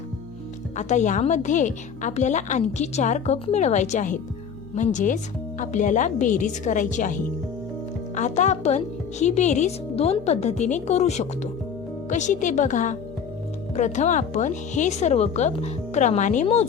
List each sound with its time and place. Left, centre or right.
0.8 s a woman's voice: left